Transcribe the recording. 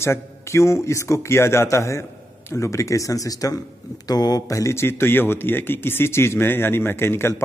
अच्छा, क्यों इसको किया जाता है लुब्रिकेशन सिस्टम? तो पहली चीज़ तो ये होती है कि किसी चीज़ में यानी मैकेनिकल।